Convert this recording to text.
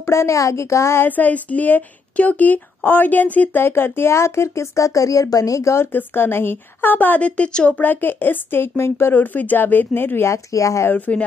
चोपड़ा ने आगे कहा, ऐसा इसलिए क्योंकि ऑडियंस ही तय करती है आखिर किसका करियर बनेगा और किसका नहीं। अब आदित्य चोपड़ा के इस स्टेटमेंट पर उर्फी जावेद ने रिएक्ट किया है। उर्फी ने